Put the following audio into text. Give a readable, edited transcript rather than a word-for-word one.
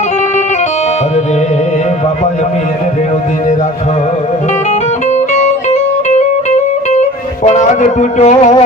અરે રે બાપા, અમે એને રેણુદીને રાખ, પણ આજ તૂટ્યો.